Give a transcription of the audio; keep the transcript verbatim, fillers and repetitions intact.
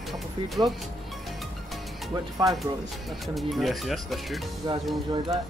Couple food vlogs. Went to Five Bros. That's gonna be nice. Yes, yes, that's true. You guys will enjoy that.